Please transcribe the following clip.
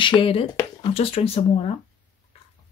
Appreciate it. I'll just drink some water.